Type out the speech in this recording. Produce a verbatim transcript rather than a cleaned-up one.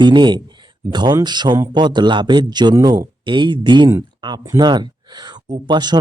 দিনে ধন সম্পদ লাভের জন্য এই দিন আপনার উপাসনা।